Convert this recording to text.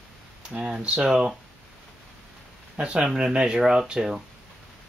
And so that's what I'm going to measure out to.